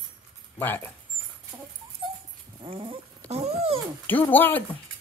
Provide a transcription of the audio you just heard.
What? Dude, what?